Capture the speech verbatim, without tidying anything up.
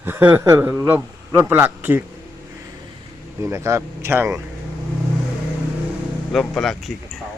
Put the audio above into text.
ร่มร่มปลักขิก นี่นะครับ ช่าง ร่มปลักขิก